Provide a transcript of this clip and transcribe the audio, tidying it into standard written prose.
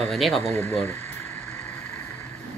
Và nhét vào vòng mồm luôn.